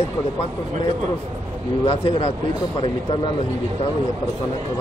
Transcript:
De cuántos metros, y va a ser gratuito para invitarle a los invitados y a personas que